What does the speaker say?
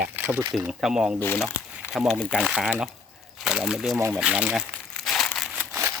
ถ้าพูดถึงถ้ามองดูเนาะถ้ามองเป็นการค้าเนาะแต่เราไม่ได้มองแบบนั้นนะ